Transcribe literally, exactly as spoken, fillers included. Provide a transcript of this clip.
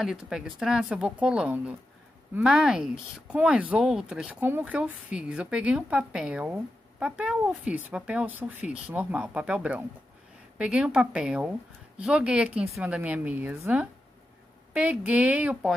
Palito pega strass, eu vou colando. Mas, com as outras, como que eu fiz? Eu peguei um papel, papel ofício, papel sulfite, normal, papel branco. Peguei um papel, joguei aqui em cima da minha mesa, peguei o pote.